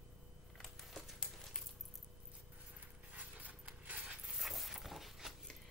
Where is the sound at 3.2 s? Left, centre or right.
Right.